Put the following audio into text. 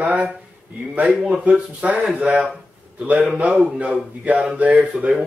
You may want to put some signs out to let them know, you got them there so they won't.